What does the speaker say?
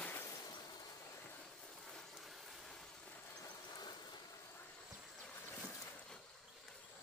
(no speech)